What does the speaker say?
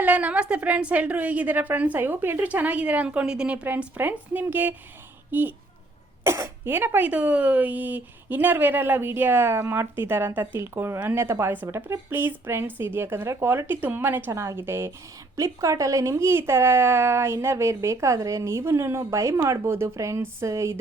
Hello, ನಮಸ್ತೆ friends, ಎಲ್ಲರೂ ಹೇಗಿದ್ದೀರಾ friends? I hope ಎಲ್ಲರೂ ಚೆನ್ನಾಗಿದ್ದೀರಾ ಅಂದ್ಕೊಂಡಿದ್ದೀನಿ ಫ್ರೆಂಡ್ಸ್. ಫ್ರೆಂಡ್ಸ್, ನಿಮಗೆ ಈ ಏನಪ್ಪ ಇದು ಈ ಇನ್ನರ್ ವೇರೆಲ್ಲ ವೀಡಿಯೋ ಮಾಡ್ತಿದ್ದಾರೆ ಅಂತ ಅನ್ಯತಾ ಭಾವಿಸ್ಬಿಟ್ಟೆ. ಪ್ಲೀಸ್ ಫ್ರೆಂಡ್ಸ್, ಇದು ಯಾಕಂದರೆ ಕ್ವಾಲಿಟಿ ತುಂಬಾ ಚೆನ್ನಾಗಿದೆ. ಫ್ಲಿಪ್ಕಾರ್ಟಲ್ಲಿ ನಿಮಗೆ ಈ ಥರ ಇನ್ನರ್ ವೇರ್ ಬೇಕಾದರೆ ನೀವೂ ಬೈ ಮಾಡ್ಬೋದು ಫ್ರೆಂಡ್ಸ್. ಇದು.